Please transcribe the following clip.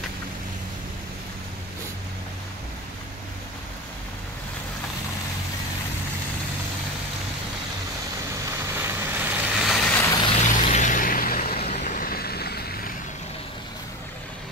(no speech)